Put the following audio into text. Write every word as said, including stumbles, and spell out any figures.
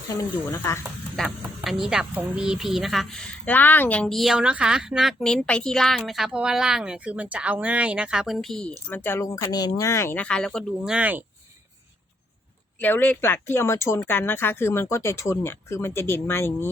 ให้มันอยู่นะคะ ดับอันนี้ดับของ วี พี นะคะ ล่างอย่างเดียวนะคะนาคเน้นไปที่ล่างนะคะ เพราะว่าล่างเนี่ยคือมันจะเอาง่ายนะคะ เพื่อนพี่มันจะลงคะแนนง่ายนะคะ แล้วก็ดูง่าย แล้วเลขหลักที่เอามาชนกันนะคะ คือมันก็จะชนเนี่ย คือมันจะเด่นมาอย่างนี้